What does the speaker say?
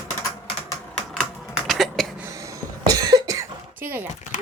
제가 약간.